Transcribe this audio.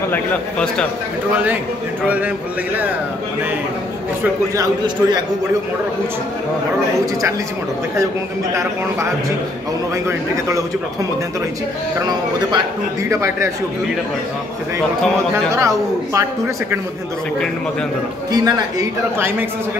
ଲାଗିଲା first half? Interval ଯାଏଁ ଭଲ ଲାଗିଲା। ମାନେ ଏକ୍ସପେକ୍ଟ କରୁଛି ଆଉ ଟିକେ ଷ୍ଟୋରି ଆଗକୁ ବଢ଼ିବ। ମର୍ଡ଼ର ହେଉଛି, ମର୍ଡ଼ର ହେଉଛି, ଚାଲିଛି ମର୍ଡ଼ର। ଦେଖାଯାଉ କ'ଣ କେମିତି ତାର କ'ଣ ବାହାରୁଛି ଆଉ ଅନୁଭବ ଭାଇଙ୍କ ଏଣ୍ଟ୍ରି କେତେବେଳେ ହେଉଛି। ପ୍ରଥମ ମଧ୍ୟାନ୍ତର ହେଇଛି, କାରଣ ବୋଧେ ପାର୍ଟ 2 ଦୁଇଟା ପାର୍ଟରେ ଆସିବ। ଦୁଇଟା ପାର୍ଟ, ହଁ। ସେଥିପାଇଁ ପ୍ରଥମ ମଧ୍ୟାନ୍ତର ଆଉ ପାର୍ଟ 2ରେ ସେକେଣ୍ଡ ମଧ୍ୟାନ୍ତର। ସେକେଣ୍ଡ ମଧ୍ୟାନ୍ତର। କି ନା, ଏଇଟାର କ୍ଲାଇମାକ୍ସରେ ସେକେଣ୍ଡ।